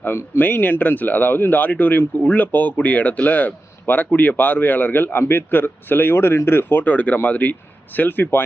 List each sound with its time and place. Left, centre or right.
0.3 s speech: left